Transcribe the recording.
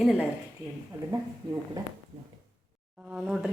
ಏನೆಲ್ಲ ಇರ್ತೈತಿ ಅದನ್ನು ನೀವು ಕೂಡ ನೋಡಿ. ನೋಡಿರಿ.